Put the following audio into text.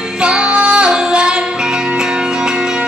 For life.